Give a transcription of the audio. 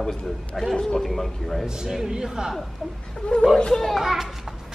That was the actual squatting monkey, right? And then